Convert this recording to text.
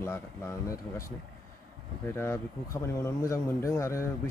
लानो थांगासिनो। ओमफ्राय दा बेखौ खामानि मावनानै मोजां मोनदों आरो।